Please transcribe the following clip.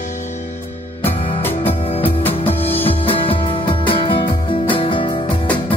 (no speech)